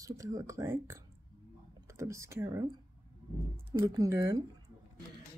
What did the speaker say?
That's what they look like. Put the mascara. Looking good.